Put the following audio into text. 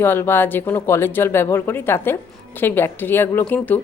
জল বা যে কোনো কলের জল ব্যবহার করি, তাতে সেই ব্যাকটেরিয়াগুলো কিন্তু।